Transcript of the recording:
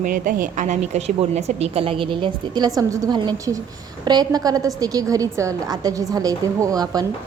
मिळत आहे. अनामिकाशी बोलण्यासाठी कला गेलेली असते. तिला समजूत घालण्याची प्रयत्न करत असते की घरी चल, आता जे झालं आहे ते हो आपण.